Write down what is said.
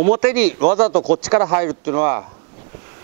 表にわざとこっちから入るっていうのは。